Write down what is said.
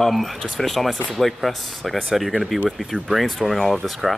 Just finished all my sets of leg press. Like I said, you're gonna be with me through brainstorming all of this crap.